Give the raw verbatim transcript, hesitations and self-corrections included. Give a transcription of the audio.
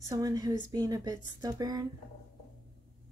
Someone who's being a bit stubborn.